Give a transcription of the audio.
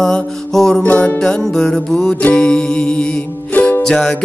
hormat dan berbudi. Jaga.